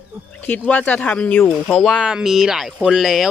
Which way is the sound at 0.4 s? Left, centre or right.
Centre.